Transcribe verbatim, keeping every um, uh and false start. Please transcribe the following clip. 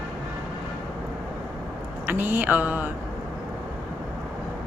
อันนี้เออ